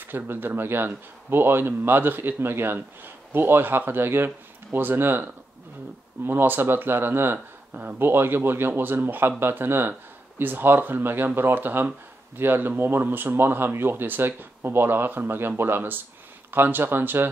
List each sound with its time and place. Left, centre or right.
0.0 s speech: right